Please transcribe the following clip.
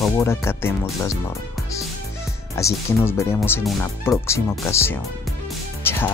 Favor, acatemos las normas. Así que nos veremos en una próxima ocasión. Chao.